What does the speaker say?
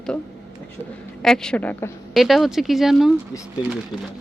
তো 100 টাকা। এটা হচ্ছে কি জানো?